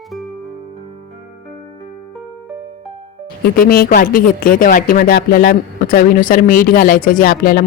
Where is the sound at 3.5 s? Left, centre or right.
Left.